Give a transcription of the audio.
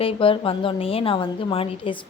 Subscriber வந்தோடனேயே நான் வந்து monetise.